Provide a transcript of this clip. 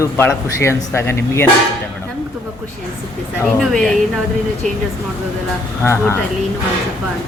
ಭಾಳ ಖುಷಿ ಅನಿಸಿದಾಗ ನಿಮಗೇನು ಅನಿಸುತ್ತೆ ಮೇಡಮ್? ನಮ್ಗೆ ತುಂಬ ಖುಷಿ ಅನಿಸುತ್ತೆ ಸರ್. ಇನ್ನೂ ಏನಾದರೂ ಇನ್ನೂ ಚೇಂಜಸ್ ಮಾಡ್ಬೋದಲ್ಲ ಊಟಲ್ಲಿ ಇನ್ನೂ ಒಂದು ಸ್ವಲ್ಪ.